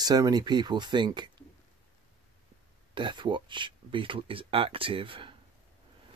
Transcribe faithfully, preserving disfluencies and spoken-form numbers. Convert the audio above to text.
So many people think Deathwatch Beetle is active.